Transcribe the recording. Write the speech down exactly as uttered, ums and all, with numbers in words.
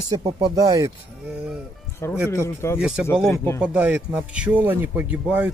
Если попадает, э, этот, если баллон попадает на пчел, они погибают.